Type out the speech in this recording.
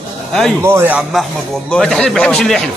أيوه. والله يا عم أحمد والله. ما تحلف، ما بحبش اللي يحلف.